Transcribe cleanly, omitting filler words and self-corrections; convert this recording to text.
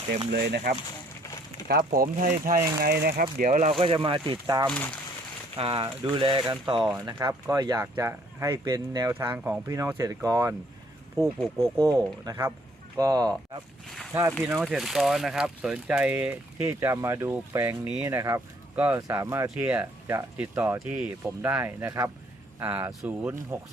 เต็มเลยนะครับ ครับผมถ้ายังไงนะครับ เดี๋ยวเราก็จะมาติดตาม ดูแลกันต่อนะครับ ก็อยากจะให้เป็นแนวทางของพี่น้องเกษตรกร ผู้ปลูกโกโก้นะครับ ก็ครับถ้าพี่น้องเกษตรกรนะครับ สนใจที่จะมาดูแปลงนี้นะครับ ก็สามารถที่จะติดต่อที่ผมได้นะครับ 0 6